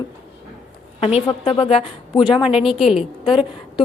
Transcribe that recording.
आम्ही फक्त बघा पूजा मांडणी केली तर.